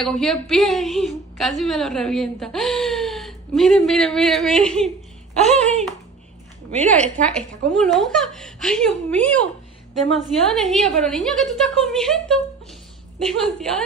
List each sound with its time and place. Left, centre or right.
0.0 s a woman's voice: centre
6.9 s a woman's voice: centre
10.5 s a woman's voice: centre